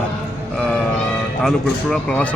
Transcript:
ತಾಲೂಕುಗಳು ಕೂಡ ಪ್ರವಾಸ.